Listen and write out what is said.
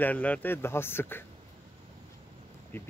İlerlerde daha sık bir